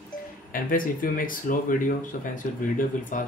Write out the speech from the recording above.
And friends, if you make slow video, so friends, your video will fast.